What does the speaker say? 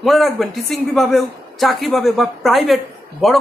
মনে রাখবেন, টিচিং পাবেও চাকরি পাবে বা প্রাইভেট বড়।